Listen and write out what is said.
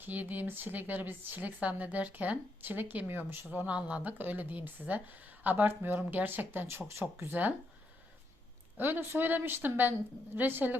Yediğimiz çilekleri biz çilek zannederken çilek yemiyormuşuz, onu anladık. Öyle diyeyim size. Abartmıyorum, gerçekten çok çok güzel. Öyle söylemiştim ben reçeli.